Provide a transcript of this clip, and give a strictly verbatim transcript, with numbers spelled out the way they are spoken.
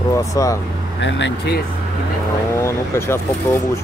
Круассан. And then cheese. О, ну-ка, сейчас попробую.